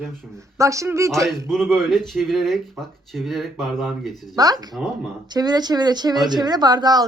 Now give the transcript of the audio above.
Şimdi. Bak şimdi bir Hayır, bunu böyle çevirerek, bak çevirerek bardağını getireceksin. Bak. Tamam mı? Çevire çevire çevire Hadi. çevire bardağı.